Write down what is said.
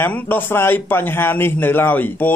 មដោះស្រាយបញ្ហានេះនៅឡើយ។